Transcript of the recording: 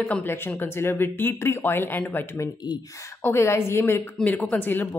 Complexion concealer with tea tree oil and vitamin E. Okay guys, ये मेरे को concealer.